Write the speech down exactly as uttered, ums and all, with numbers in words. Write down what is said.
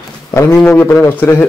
Ahora mismo voy a poner los tres.